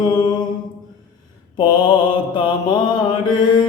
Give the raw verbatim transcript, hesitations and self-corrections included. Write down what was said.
পথ আমারে।